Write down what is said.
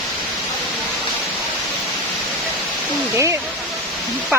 Hindi.